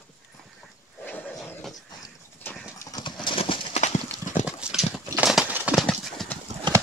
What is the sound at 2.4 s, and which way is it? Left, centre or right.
Clip-clop, left.